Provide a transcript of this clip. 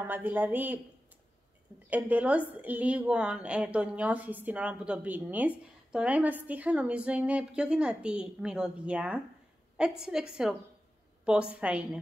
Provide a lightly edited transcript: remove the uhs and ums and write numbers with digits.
Δηλαδή εντελώς λίγο το νιώθεις την ώρα που το πίνεις. Τώρα η μαστίχα νομίζω είναι πιο δυνατή μυρωδιά. Έτσι δεν ξέρω πώς θα είναι.